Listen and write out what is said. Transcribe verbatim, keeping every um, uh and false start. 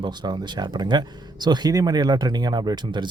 பாக்ஸில் வந்து ஷேர் பண்ணுங்கள். ஸோ இதே மாதிரி எல்லா ட்ரெண்டிங்கான அப்டேட்ஸும் தெரிஞ்சு.